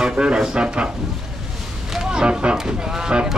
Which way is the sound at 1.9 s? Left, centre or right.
Centre.